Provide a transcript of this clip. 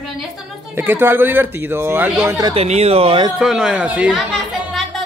Es que esto es algo divertido, algo entretenido. Esto no es así.